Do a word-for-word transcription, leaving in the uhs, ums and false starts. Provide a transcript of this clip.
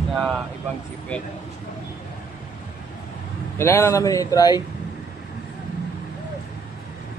Na ibang zipper. Kailangan lang namin i-try.